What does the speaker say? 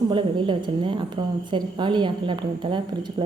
போல் வெளியில் வச்சுருந்தேன். அப்புறம் சரி காலி ஆகலை அப்படிங்கிறதால ஃப்ரிட்ஜுக்குள்ளே.